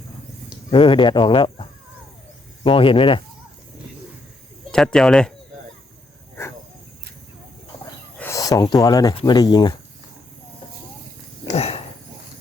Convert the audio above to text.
เออแดดออกแล้ว มองเห็นไหมเนี่ย ชัดเจ๋วเลย สองตัวแล้วเนี่ย ไม่ได้ยิงอ่ะ